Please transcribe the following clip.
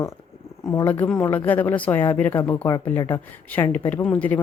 മുളക് അതേപോലെ സോയാബീനൊക്കെ നമുക്ക് കുഴപ്പമില്ല കേട്ടോ. പക്ഷേ അണ്ടിപ്പരിപ്പ് മുന്തിരി.